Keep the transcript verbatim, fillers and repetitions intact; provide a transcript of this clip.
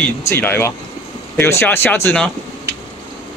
自己来吧。有虾虾子呢？